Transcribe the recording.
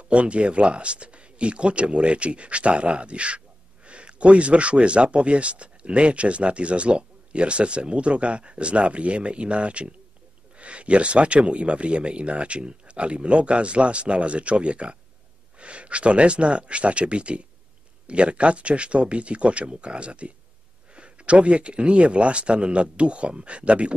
Ondje je vlast i ko će mu reći šta radiš? Ko izvršuje zapovijest, neće znati za zlo, jer srce mudroga zna vrijeme i način. Jer svačemu ima vrijeme i način, ali mnoga zla snalaze čovjeka, što ne zna šta će biti, jer kad će što biti, ko će mu kazati? Čovjek nije vlastan nad duhom da bi